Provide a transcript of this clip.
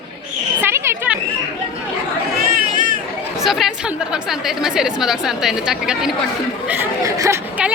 సరిగ్గా ఇటు చూడ. సో ఫ్రెండ్స్, అందరితో ఒకసారి అంత అయితే మా సిరీస్ మాది ఒకసారి అంత అయింది. చక్కగా తినుకుంటుంది.